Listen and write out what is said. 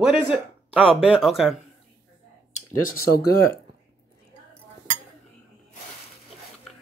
What is it? Oh, Ben. Okay. This is so good.